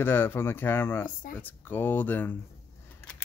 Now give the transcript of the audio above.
Look at that from the camera. It's golden.